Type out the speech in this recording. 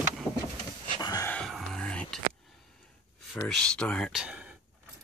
Alright, first start.